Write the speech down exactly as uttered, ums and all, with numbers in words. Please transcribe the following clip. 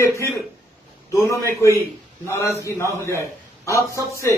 फिर दोनों में कोई नाराजगी ना हो जाए। आप सबसे।